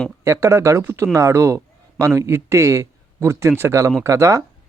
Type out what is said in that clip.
ఎక్కడ గడుపుతున్నాడో మనం ఇట్టే గుర్తించగలము కదా.